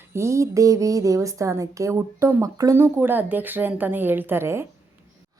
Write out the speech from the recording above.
ಈ ದೇವಿ ದೇವಸ್ಥಾನಕ್ಕೆ ಹುಟ್ಟೋ ಮಕ್ಕಳನ್ನೂ ಕೂಡ ಅಧ್ಯಕ್ಷರೇ ಅಂತಲೇ ಹೇಳ್ತಾರೆ.